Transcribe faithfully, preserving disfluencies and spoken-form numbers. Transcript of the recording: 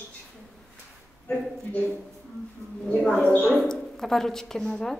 Диван ложи. Давай ручки назад.